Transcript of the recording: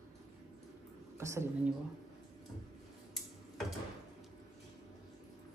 Посмотри на него.